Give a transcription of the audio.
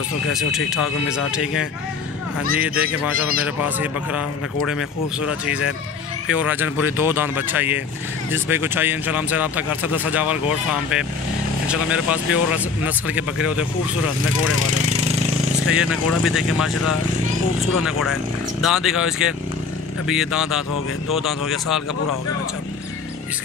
दोस्तों कैसे हो? ठीक ठाक हो? मिजाज ठीक है? हाँ जी, ये देखें माशाअल्लाह मेरे पास ये बकरा नकोड़े में खूबसूरत चीज़ है, प्योर राजनपुरी, दो दांत बच्चा ये। जिस भाई को चाहिए इंशाअल्लाह हमसे राब्ता कर सकता है सजावल गोट फार्म पे। इंशाअल्लाह मेरे पास प्योर नस्ल के बकरे होते हैं, खूबसूरत नकोड़े वाले। इसका ये नकोड़ा भी देखें माशाअल्लाह खूबसूरत नकोड़ा है। दांत दिखाओ इसके, अभी ये दांत हो गए, दो दांत हो गए, साल का पूरा हो गया बच्चा। इसका।